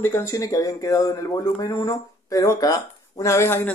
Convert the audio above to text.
De canciones que habían quedado en el volumen 1, pero acá una vez hay una